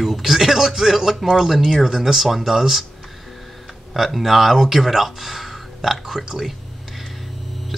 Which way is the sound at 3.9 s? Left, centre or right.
Centre.